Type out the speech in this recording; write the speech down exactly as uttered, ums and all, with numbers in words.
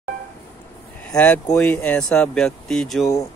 है कोई ऐसा व्यक्ति जो।